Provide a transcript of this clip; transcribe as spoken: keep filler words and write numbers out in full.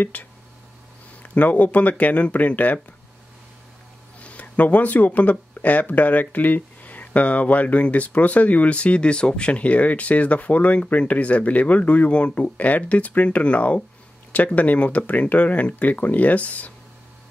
Now open the Canon Print app. Now once you open the app directly, uh, while doing this process, you will see this option here. It says the following printer is available. Do you want to add this printer now? Check the name of the printer and click on yes.